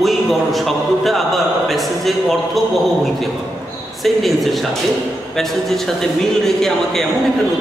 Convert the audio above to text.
ওই শব্দটা আবার প্যাসেজে অর্থবহ হইতে হবে। সেন্টেন্সের সাথে, প্যাসেজের সাথে মিল রেখে আমাকে এমন একটা।